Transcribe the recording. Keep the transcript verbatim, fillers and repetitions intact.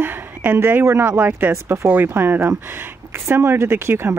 And they were not like this before we planted them. Similar to the cucumber.